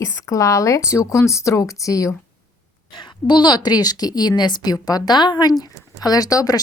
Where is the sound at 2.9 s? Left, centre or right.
Left.